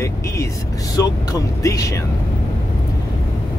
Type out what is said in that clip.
Is so conditioned.